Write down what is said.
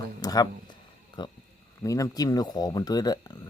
นะครับ ก็มีน้ำจิ้มเนื้อขอบนตัวด้วย